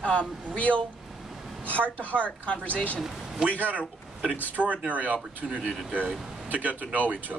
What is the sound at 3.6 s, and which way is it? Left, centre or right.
Speech, right.